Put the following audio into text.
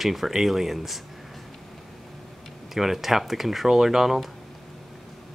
For aliens. Do you want to tap the controller, Donald?